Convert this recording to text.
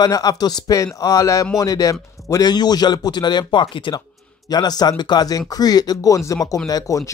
Gonna have to spend all their money them where they usually put in their pocket, you know. You understand? Because they create the guns them are coming in the country.